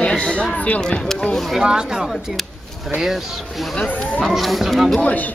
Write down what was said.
Silvia, 4, 3, vamos todos a duas.